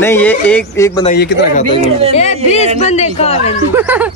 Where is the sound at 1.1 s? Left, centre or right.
Left.